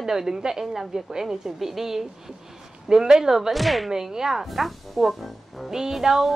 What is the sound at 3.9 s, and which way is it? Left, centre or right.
Speech, centre.